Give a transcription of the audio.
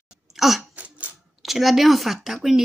Oh, ce l'abbiamo fatta, quindi.